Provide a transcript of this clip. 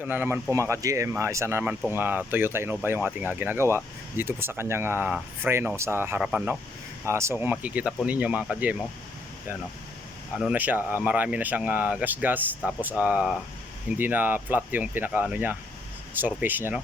Ito na naman po mga ka-GM, isa na naman pong Toyota Innova yung ating ginagawa dito po sa kanyang preno sa harapan, no? So kung makikita po ninyo mga ka-GM, oh, yan, oh. Ano na siya, marami na siyang gasgas, tapos hindi na flat yung pinaka ano niya, surface niya, no?